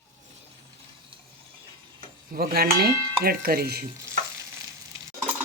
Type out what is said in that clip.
વઘારને add કરીશું.